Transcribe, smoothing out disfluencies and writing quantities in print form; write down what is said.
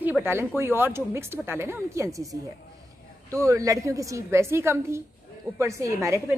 Battalion कोई और जो मिक्स्ड बटालियन है उनकी एनसीसी है। तो लड़कियों की सीट वैसे ही कम थी, ऊपर से मेरिट पे।